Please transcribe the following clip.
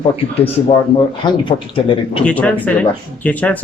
Fakültesi var mı? Hangi fakülteleri tutturabiliyorlar? Geçen